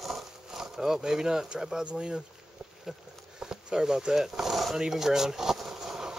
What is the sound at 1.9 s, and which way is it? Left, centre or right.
Speech, right.